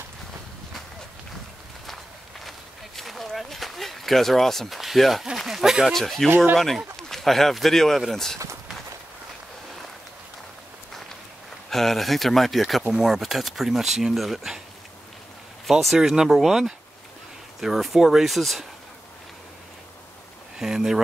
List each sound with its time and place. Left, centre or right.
3.0 s a sound: centre
5.4 s speech: centre
5.9 s speech: centre
11.7 s speech: centre
15.6 s speech: centre
20.5 s speech: centre